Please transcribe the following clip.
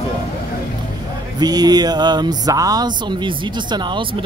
Wie sah es und wie sieht es denn aus mit